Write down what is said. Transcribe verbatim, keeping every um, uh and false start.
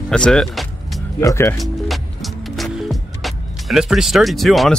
That's it? Yep. Okay. And it's pretty sturdy too, honestly.